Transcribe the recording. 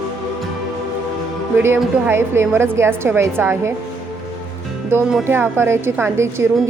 Medium to high फ्लेमवरच gas ठेवायचा आहे. दोन मोठ्या आकाराचे कांदे चिरून.